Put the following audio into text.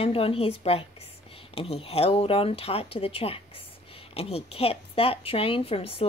On his brakes, and he held on tight to the tracks, and he kept that train from